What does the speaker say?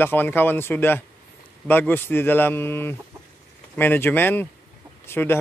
Kawan-kawan sudah bagus di dalam manajemen, sudah.